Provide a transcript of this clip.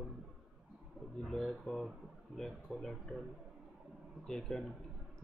The lack of collateral, they can.